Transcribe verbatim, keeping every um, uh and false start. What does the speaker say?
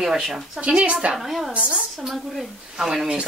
Això. Quina està? No? I a vegades se'n van corrent. Ah, bueno, mira.